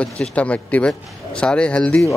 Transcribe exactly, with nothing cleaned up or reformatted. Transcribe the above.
बच्चे इस time active है, सारे हेल्दी।